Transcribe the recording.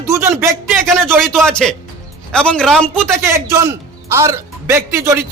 দুজন ব্যক্তি এখানে জড়িত আছে এবং রামপু থেকে একজন আর ব্যক্তি জড়িত।